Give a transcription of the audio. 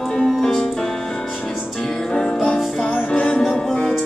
She is dearer by far than the world's.